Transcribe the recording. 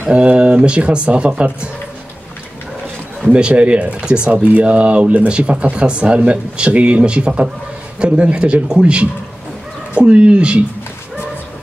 ماشي خاصها فقط المشاريع الاقتصادية، ولا ماشي فقط خاصها التشغيل، ماشي فقط. تارودانت محتاجه لكل شيء، كل شيء.